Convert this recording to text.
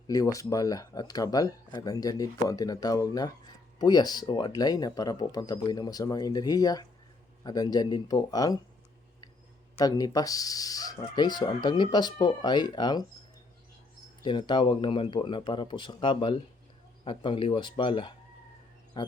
Liwas bala at kabal. At andyan din po ang tinatawag na puyas o adlay na para po pantaboy ng masamang enerhiya. At andyan din po ang tagnipas. Okay, so ang tagnipas po ay ang tinatawag naman po na para po sa kabal at pangliwas bala. At